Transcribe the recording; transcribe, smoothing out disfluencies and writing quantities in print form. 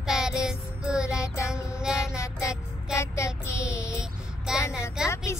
పరస్ఫురతంగన తక్కతకే కనక.